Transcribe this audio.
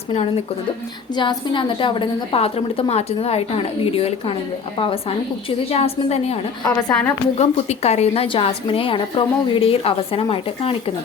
ജാസ്മിനാണ് നിൽക്കുന്നത്. ജാസ്മിൻ എന്നിട്ട് അവിടെ നിന്ന് പാത്രമെടുത്ത് മാറ്റുന്നതായിട്ടാണ് വീഡിയോയിൽ കാണുന്നത്. അപ്പോൾ അവസാനം കുക്ക് ചെയ്തത് ജാസ്മിൻ തന്നെയാണ്. അവസാനം മുഖം പുത്തി കരയുന്ന ജാസ്മിനെയാണ് പ്രൊമോ വീഡിയോയിൽ അവസാനമായിട്ട് കാണിക്കുന്നത്.